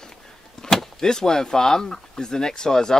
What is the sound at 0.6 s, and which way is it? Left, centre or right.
Speech, centre.